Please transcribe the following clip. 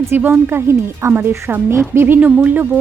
জীবন কাহিনী আমাদের সামনে বিভিন্ন মূল্যবোধ।